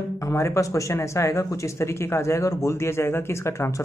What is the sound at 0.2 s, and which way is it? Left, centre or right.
Speech, left.